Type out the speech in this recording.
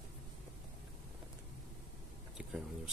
Тікай.